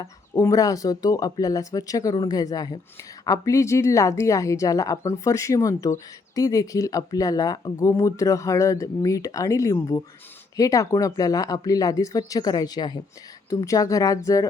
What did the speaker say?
उंबरा असो, तो आपल्याला स्वच्छ करून घ्यायचा आहे. आपली जी लादी आहे, ज्याला आपण फरशी म्हणतो, ती देखील आपल्याला गोमूत्र, हळद, मीठ आणि लिंबू हे टाकून आपल्याला आपली लादी स्वच्छ करायची आहे. तुमच्या घरात जर